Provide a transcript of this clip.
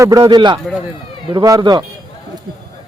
ಬಿಡೋದಿಲ್ಲ. ಬಿಡೋದಿಲ್ಲ. ಬಿಡಬಾರ್ದು.